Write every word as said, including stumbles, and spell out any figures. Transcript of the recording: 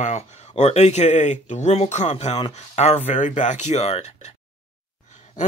Or A K A the Rimmel Compound, our very backyard.